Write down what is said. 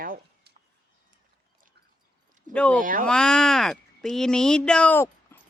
ว ดกมาก ปีนี้ดก